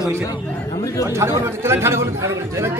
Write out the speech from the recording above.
ठाडो गर्नु, त्यसलाई ठाडो गर्नु।